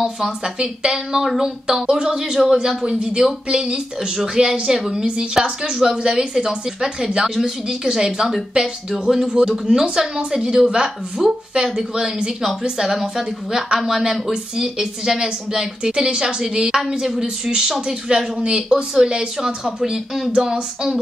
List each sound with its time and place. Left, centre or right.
0.6 s speech: centre
3.4 s speech: right; by 5.0 s centre
5.0 s speech: right
5.3 s speech: centre
14.3 s speech: centre